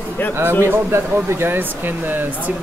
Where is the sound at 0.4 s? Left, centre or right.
Right.